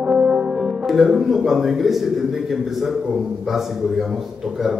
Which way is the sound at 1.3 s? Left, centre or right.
Centre.